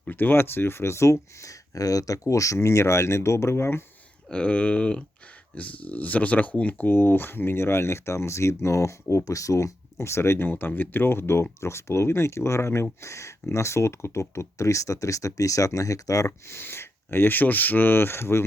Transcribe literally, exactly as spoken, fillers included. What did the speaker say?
Культивацію, фрезу, е, також мінеральні добрива. Е, з розрахунку мінеральних там згідно опису, ну, в середньому там від трьох до трьох з половиною кілограмів на сотку, тобто триста-триста п'ятдесят на гектар. Якщо ж ви